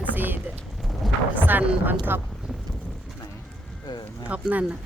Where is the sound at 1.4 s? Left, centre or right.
Right.